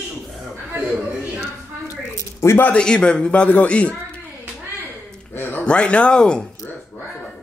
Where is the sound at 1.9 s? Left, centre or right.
Left.